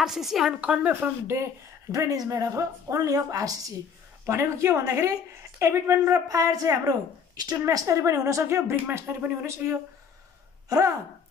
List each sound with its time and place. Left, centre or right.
0.0 s a woman's voice: centre
0.6 s speech: centre
1.2 s speech: right
2.0 s a woman's voice: right
4.3 s a woman's voice: right
10.7 s a woman's voice: right